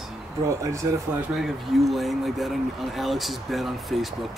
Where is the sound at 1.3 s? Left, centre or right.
Centre.